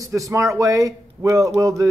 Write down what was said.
The smart way? Will the